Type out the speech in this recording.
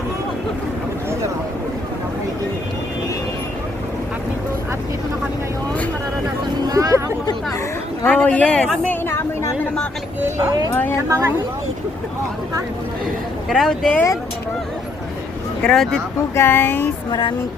At dito na kami ngayon, mararanasan na ang mga tao. Oh, yes. Kami, inaamoy namin ang mga kilikili. Oh, yan, ng mga oh. itik. Crowded. Crowded po, guys. Maraming